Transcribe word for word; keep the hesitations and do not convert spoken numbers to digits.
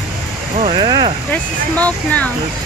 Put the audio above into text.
Oh yeah. There's smoke now. There's